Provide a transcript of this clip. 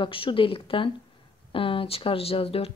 Bak şu delikten çıkaracağız. 4.